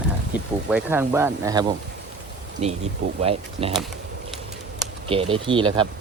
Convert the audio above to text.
ที่ปลูกไว้ข้างบ้านนะครับผม นี่ที่ปลูกไว้นะครับ แก่ได้ที่แล้วครับ